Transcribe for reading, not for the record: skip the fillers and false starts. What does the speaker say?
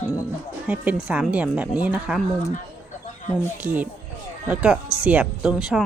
ให้เป็นสามเหลี่ยมแบบนี้นะคะ มุมกลีบ แล้วก็เสียบตรงช่อง